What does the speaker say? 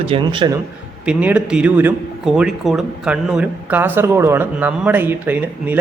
ജംഗ്ഷനും പിന്നീട് തിരൂരും കോഴിക്കോടും കണ്ണൂരും കാസർഗോഡുമാണ് നമ്മുടെ ഈ ട്രെയിൻ.